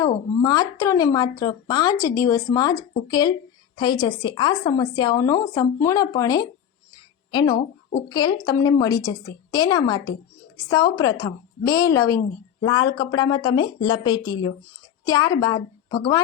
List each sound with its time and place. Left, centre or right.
0.4 s a woman's voice: centre